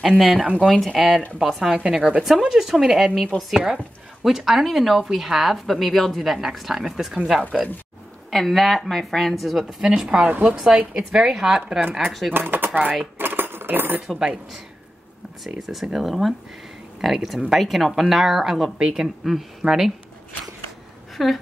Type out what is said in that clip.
And then I'm going to add balsamic vinegar, but someone just told me to add maple syrup, which I don't even know if we have, but maybe I'll do that next time if this comes out good. And that, my friends, is what the finished product looks like. It's very hot, but I'm actually going to try a little bite. Let's see, is this a good little one? Got to get some bacon up in there. I love bacon. Ready?